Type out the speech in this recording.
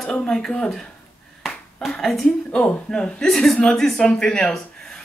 Oh my god, I didn't, oh no, this is not, this is something else.